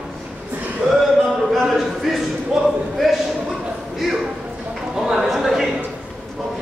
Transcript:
Madrugada difícil, pouco peixe, muito frio. Vamos lá, me ajuda aqui.